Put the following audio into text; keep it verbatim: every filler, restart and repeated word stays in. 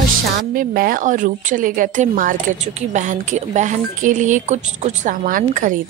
और शाम में मैं और रूप चले गए थे मार्केट, चूँकि बहन के बहन के लिए कुछ कुछ सामान खरीद।